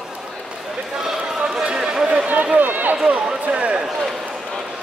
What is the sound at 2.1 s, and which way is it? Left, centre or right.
Run, right.